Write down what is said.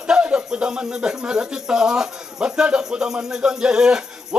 ಬತ್ತಡಪ್ಪುದ ಮಣ್ಣು ಬೆರ್ಮೆರ ಚಿತ್ತ ಬತ್ತಡಪ್ಪುದ ಮಣ್ಣು ಗಂಗೆ.